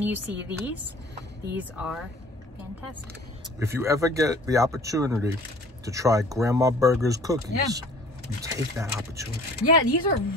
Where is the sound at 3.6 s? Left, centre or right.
Centre.